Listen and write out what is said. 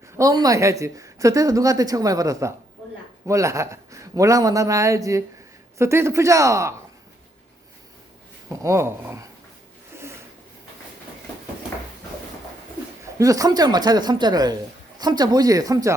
엄마 해야지. 스트레스 누구한테 최고 많이 받았어? 몰라. 몰라. 몰라면 나는 알지. 스트레스 풀자. 어. 그래서 3자를 맞춰야 돼, 3자를. 3자 보이지? 3자.